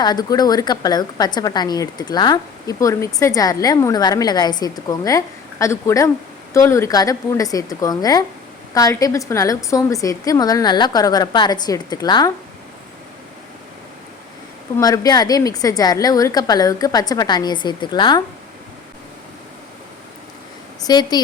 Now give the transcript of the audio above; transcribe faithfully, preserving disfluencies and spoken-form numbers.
அது கூட ஒரு கப் அளவுக்கு பச்சை பட்டாணி எடுத்துக்கலாம். இப்போ ஒரு மிக்சர் ஜாரில் மூணு வரமிளகாயை சேர்த்துக்கோங்க. அது கூட தோல் உரிக்காத பூண்டை சேர்த்துக்கோங்க. கால் டேபிள் ஸ்பூன் அளவுக்கு சோம்பு சேர்த்து முதல்ல நல்லா கொரகொரப்பாக அரைச்சி எடுத்துக்கலாம். இப்போ மறுபடியும் அதே மிக்சர் ஜாரில் ஒரு கப் அளவுக்கு பச்சை பட்டாணியை சேர்த்துக்கலாம். சேர்த்து.